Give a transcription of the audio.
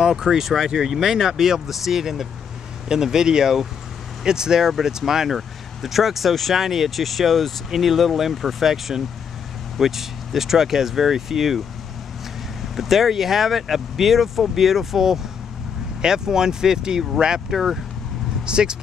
Small crease right here. You may not be able to see it in the video. It's there, but it's minor. The truck's so shiny it just shows any little imperfection, which this truck has very few. But there you have it, a beautiful, beautiful F-150 Raptor 6.